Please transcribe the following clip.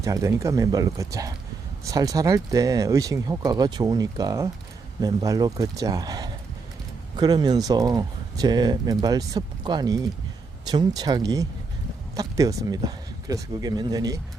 잘 되니까 맨발로 걷자. 살살할 때 의식 효과가 좋으니까 맨발로 걷자. 그러면서 제 맨발 습관이 정착이 딱 되었습니다. 그래서 그게 몇 년이